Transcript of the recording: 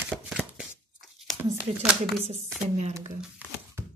Înspre ce ar trebui să se meargă?